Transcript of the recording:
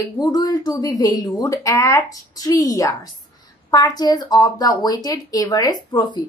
Goodwill to be valued at 3 years purchase of the weighted average profit.